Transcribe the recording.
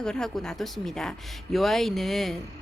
하고 놔뒀습니다. 이 아이는.